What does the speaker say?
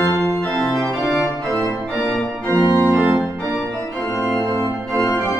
(no speech)